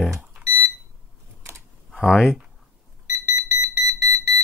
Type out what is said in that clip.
High.